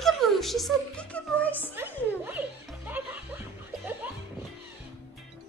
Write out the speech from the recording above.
Peekaboo! She said peekaboo, I see you.